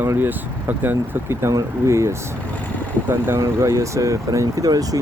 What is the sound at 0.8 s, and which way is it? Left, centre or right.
Speech, right.